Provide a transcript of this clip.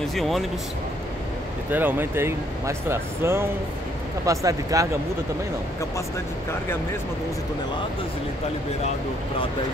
E ônibus, literalmente aí mais tração. Capacidade de carga muda também não? Capacidade de carga é a mesma de 11 toneladas, ele está liberado para 10.